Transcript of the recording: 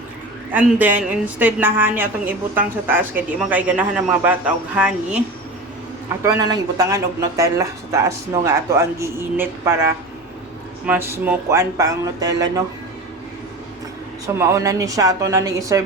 And then instead na honey atong ibutang sa taas kay di man kay ganahan ng mga bata og honey, ato na lang ibutangan og Nutella sa taas, no, nga ato ang giinit para mas mo kuan pa ang Nutella, no. So mauna ni siya, ato na ning iserve.